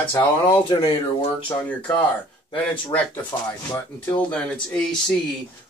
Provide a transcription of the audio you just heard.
That's how an alternator works on your car. Then it's rectified, but until then it's AC